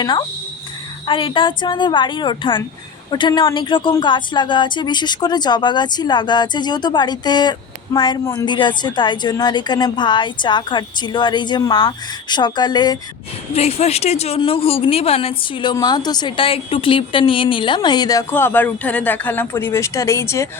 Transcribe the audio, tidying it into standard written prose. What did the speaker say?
নাও। আর এটা হচ্ছে আমাদের বাড়ির উঠান। উঠানে অনেক রকম গাছ লাগা আছে, বিশেষ করে জবা গাছই লাগা আছে, যেহেতু বাড়িতে মায়ের মন্দির আছে তাই জন্য। আর এখানে ভাই চা খাচ্ছিল। আর এই যে মা সকালে ব্রেকফাস্টের জন্য ঘুগনি বানাচ্ছিল মা, তো সেটা একটু ক্লিপটা নিয়ে নিলাম। এই দেখো আবার উঠানে দেখালাম পরিবেশটা। আর এই যে।